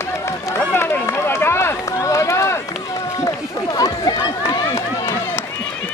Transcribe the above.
Komm, Daniel, nochmal Gas, nochmal Gas!